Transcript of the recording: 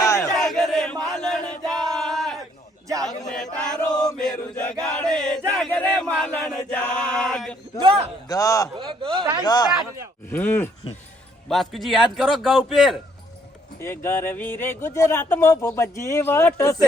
જાગરે માલણ જાગ, જાગને તારો મેરુ જગાડે, જાગરે માલણ જાગ. ગ ગ. બાસ્કુજી, યાદ કરો ગૌ પેર. એ ગરવી રે ગુજરાતમાં ભૂપતજી વટ.